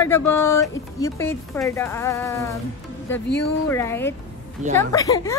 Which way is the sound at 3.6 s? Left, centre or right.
Centre.